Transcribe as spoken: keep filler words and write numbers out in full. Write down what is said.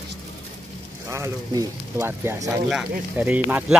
Halo. Nih luar biasa ini dari Magelang.